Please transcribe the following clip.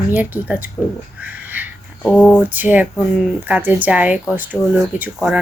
আমি আর কি কাজ করব। ও হচ্ছে এখন কাজে যায়, কষ্ট হলেও কিছু করার।